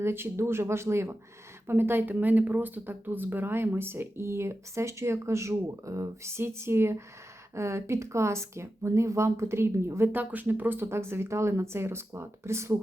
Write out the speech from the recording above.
Глядачі, дуже важлива. Пам'ятайте, ми не просто так тут збираємося, і все, що я кажу, всі ці підказки, вони вам потрібні. Ви також не просто так завітали на цей розклад. Прислухайтеся.